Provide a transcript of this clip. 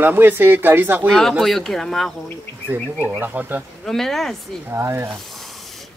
Namwe ese ekalisa khwiwe. Makho yokela makho. Semubolakho ta. Lomela asi. Aya.